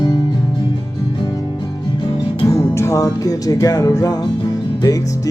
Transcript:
হুটহাট কেটে গেল রাত। নেক্সট।